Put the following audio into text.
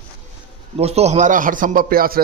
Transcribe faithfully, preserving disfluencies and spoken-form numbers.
दोस्तों, हमारा हर संभव प्रयास।